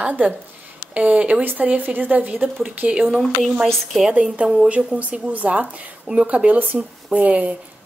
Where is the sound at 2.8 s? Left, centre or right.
Centre.